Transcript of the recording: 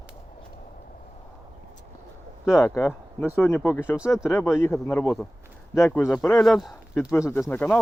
Так, а на сьогодні поки що все, треба їхати на роботу. Дякую за перегляд, підписуйтесь на канал.